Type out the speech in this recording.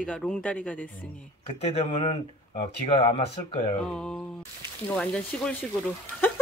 롱다리가 됐으니. 그때 되면은 기가 아마 쓸 거예요. 이거 완전 시골식으로.